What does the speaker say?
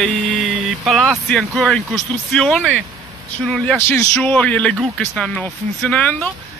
I palazzi ancora in costruzione, sono gli ascensori e le gru che stanno funzionando.